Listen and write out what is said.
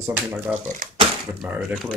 Something like that, but with Mario decorated.